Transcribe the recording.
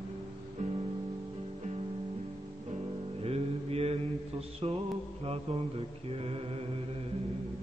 El viento sopla donde quiere.